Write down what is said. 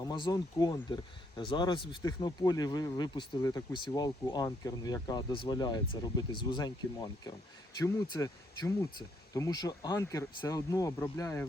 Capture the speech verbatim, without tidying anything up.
Амазон Кондер. Зараз в Технополі ви випустили таку сівалку анкерну, яка дозволяє це робити з вузеньким анкером. Чому це? Чому це? Тому що анкер все одно обробляє.